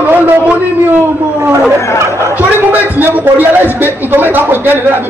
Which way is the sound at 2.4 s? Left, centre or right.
Right.